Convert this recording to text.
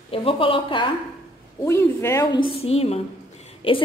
Eu vou colocar o invel em cima. Esse